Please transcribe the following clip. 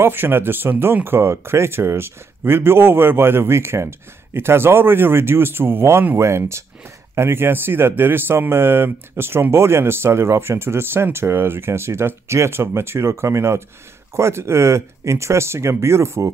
Eruption at the Sundhnúka craters will be over by the weekend. It has already reduced to one vent, and you can see that there is some Strombolian style eruption to the center. As you can see, that jet of material coming out. Quite interesting and beautiful.